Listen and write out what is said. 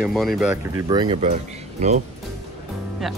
Your money back if you bring it back. No? Yeah.